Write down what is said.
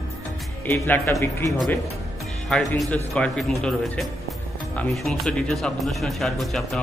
এই ফ্ল্যাটটা বিক্রি হবে, 350 স্কোয়ার ফিট মতো রয়েছে। আমি সমস্ত ডিটেলস আপনাদের সঙ্গে শেয়ার করছি, আপনারা।